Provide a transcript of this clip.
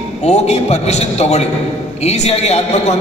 ಹೋಗಿ ಪರ್ಮಿಷನ್ ತಗೊಳ್ಳಿ. ಈಸಿಯಾಗಿ ಆಗಬೇಕು.